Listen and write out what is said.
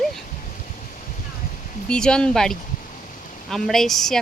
বিজনবাড়ি। আমরা এসছি।